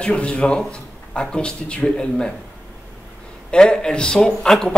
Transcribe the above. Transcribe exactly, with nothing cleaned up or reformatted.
Nature vivante a constitué elle-même. Et elles sont incompatibles.